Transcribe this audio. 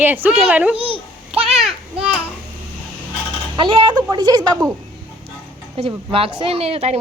એ શું કહેવાનું? અલી, આ તું પડી જઈશ બાબુ, પછી વાગશે ને તારી.